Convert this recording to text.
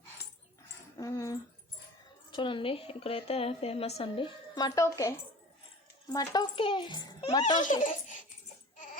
చూడండి, ఇక్కడైతే ఫేమస్ అండి మటోకే మటోకే మటోకే.